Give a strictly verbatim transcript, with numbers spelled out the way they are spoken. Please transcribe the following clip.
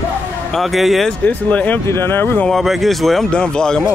Okay, yeah, it's, it's a little empty down there. We're gonna walk back this way. I'm done vlogging. I'm